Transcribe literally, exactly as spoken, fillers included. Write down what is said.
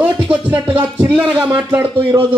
నోటికొచ్చినట్టుగా చిల్లరగా మాట్లాడుతూ ఈరోజు.